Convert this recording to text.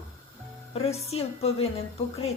Розсіл повинен покрити.